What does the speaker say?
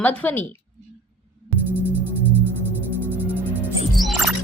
ಧ್ವನಿ.